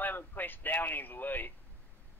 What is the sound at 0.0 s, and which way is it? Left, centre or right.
Speech, left.